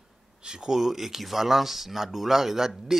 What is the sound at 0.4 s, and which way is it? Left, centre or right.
Speech, right.